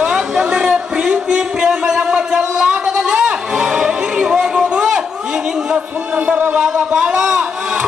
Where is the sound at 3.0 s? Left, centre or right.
Centre.